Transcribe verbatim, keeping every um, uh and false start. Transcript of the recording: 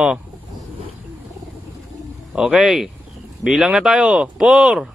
Okay. Bilang na tayo. Four.